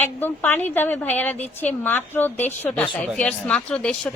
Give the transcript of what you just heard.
একদম পানির দামে ভাইয়ারা দিচ্ছে মাত্র 150 টাকায়। ফিয়ার্স, মাত্র 150।